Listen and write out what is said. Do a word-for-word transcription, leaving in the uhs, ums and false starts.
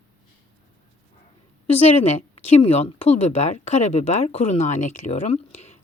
Üzerine kimyon, pul biber, karabiber, kuru nane ekliyorum.